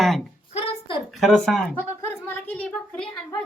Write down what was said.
खरंच तर. खरं सांग. हो का, खरंच मला केली भाकरी आणि भाजी.